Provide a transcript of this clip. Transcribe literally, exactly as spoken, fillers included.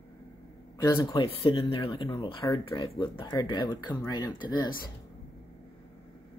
It doesn't quite fit in there like a normal hard drive would. The hard drive would come right out to this.